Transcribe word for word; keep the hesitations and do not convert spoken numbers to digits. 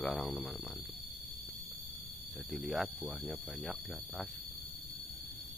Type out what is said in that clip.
Sekarang teman-teman. Jadi lihat buahnya banyak di atas.